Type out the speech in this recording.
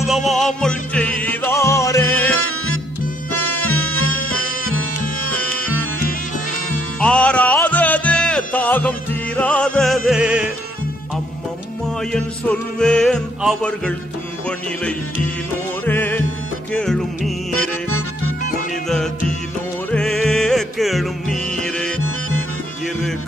உதவாமல் செய்தாரே. ஆறாததே தாகம் தீராததே அம்மம்மா என் சொல்வேன் அவர்கள் துன்ப நிலை தீனோரே கேளும் நீரே, புனித தீனோரே கேளும் நீரே. இரு.